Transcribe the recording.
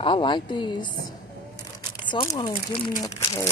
I like these. So I'm going to get me a pair.